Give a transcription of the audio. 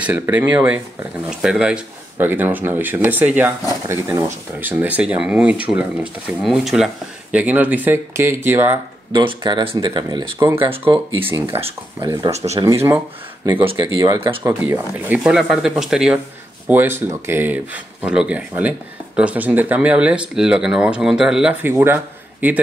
Es el premio B, para que no os perdáis. Por aquí tenemos una visión de Seiya, por aquí tenemos otra visión de Seiya muy chula, una estación muy chula. Y aquí nos dice que lleva dos caras intercambiables, con casco y sin casco, ¿vale? El rostro es el mismo, lo único es que aquí lleva el casco, aquí lleva el pelo. Y por la parte posterior, pues lo que hay, ¿vale? Rostros intercambiables, lo que nos vamos a encontrar la figura y